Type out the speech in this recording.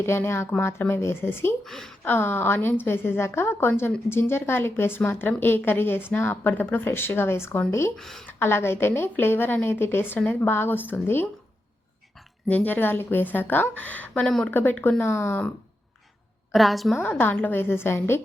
బిర్యానీ ఆకు మాత్రమే వేసేసి ఆనియన్స్ వేసేసాక కొంచెం ginger garlic paste మాత్రం ఏ కర్రీ చేసినా అప్పటికప్పుడు ఫ్రెష్గా వేసుకోండి. అలాగైతేనే ఫ్లేవర్ అనేది, టేస్ట్ అనేది బాగా వస్తుంది. జింజర్ గార్లిక్ వేసాక మనం ఉడకబెట్టుకున్న రాజ్మా దాంట్లో వేసేసేయండి.